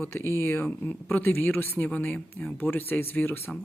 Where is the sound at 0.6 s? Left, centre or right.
Left.